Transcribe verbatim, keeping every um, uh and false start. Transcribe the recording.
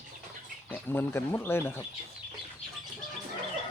เนี่ยเหมือนกันหมดเลยนะครับ